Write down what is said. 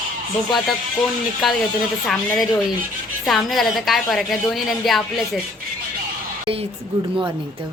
बघू आता कोण निकाल घेतो, नाही तर सामना तरी होईल. सामना झाला तर काय फरक नाही, दोन्ही नंदी आपलेच आहेत. Good morning. तर.